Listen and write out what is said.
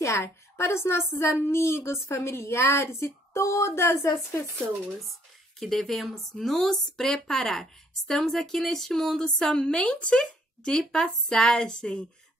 Para os nossos amigos, familiares e todas as pessoas que devemos nos preparar. Estamos aqui neste mundo somente de passagem.